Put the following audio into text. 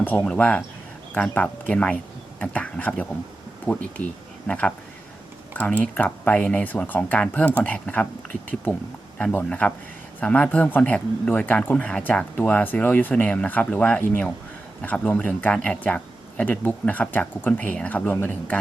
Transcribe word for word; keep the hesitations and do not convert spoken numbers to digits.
ำโพงหรือว่าการปรับ gain ไมค์ต่างๆนะครับ เดี๋ยวผมพูดอีกทีนะครับ คราวนี้กลับไปในส่วนของการเพิ่ม Contact นะครับ คลิกที่ปุ่มด้านบนนะครับ สามารถเพิ่ม Contact โดยการค้นหาจากตัว Zero Username นะครับ หรือว่าอีเมลนะครับ รวมไปถึงการ add จาก Address Book นะครับ จาก Google Play นะครับ รวมไปถึงการ